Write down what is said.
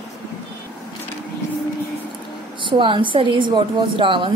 So answer is, what was Ravan's